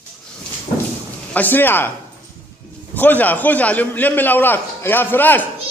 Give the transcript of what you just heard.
أسرعة، خذها خذها، لم الأوراق يا فراس.